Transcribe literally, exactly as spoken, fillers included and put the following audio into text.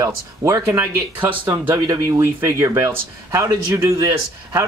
Belts? Where can I get custom W W E figure belts? How did you do this? How